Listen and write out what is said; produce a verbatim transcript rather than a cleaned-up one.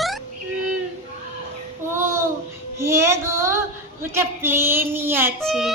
হুম। ও হ্যাঁ গো, ওটা প্লেনই আছে।